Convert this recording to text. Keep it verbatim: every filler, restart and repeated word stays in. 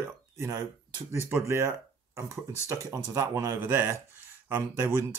You know, took this Buddleia and put and stuck it onto that one over there, um, they wouldn't.